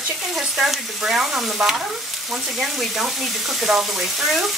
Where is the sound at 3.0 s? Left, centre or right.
Centre.